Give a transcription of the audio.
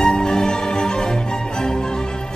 (no speech)